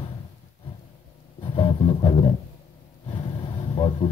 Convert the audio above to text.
Stansiya President. Başûr.